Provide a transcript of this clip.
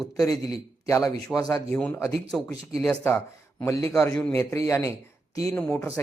उत्तरे दिली. त्याला विश्वासात घेऊन अधिक चौकशी केली असता मल्लिकार्जुन म्हेत्रे याने तीन मोटरसायकल.